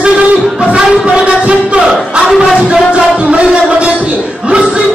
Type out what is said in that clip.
त्यसै गरी पछाडि परेका क्षेत्र, आदिवासी, जनजाति, महिला, मधेसी, मुस्लिम।